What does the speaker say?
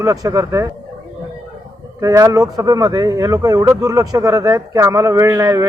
दुर्लक्ष करते. तर या लोकसभेमध्ये हे लोक एवढं दुर्लक्ष करत आहेत की आम्हाला वेळ नाही, वेळ.